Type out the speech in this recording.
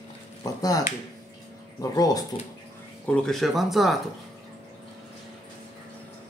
Patate, l'arrosto, quello che ci è avanzato.